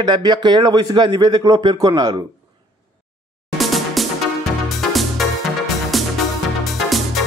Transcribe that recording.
71 ఏళ్ల వయసుగా నివేదికలో పేర్కొన్నారు.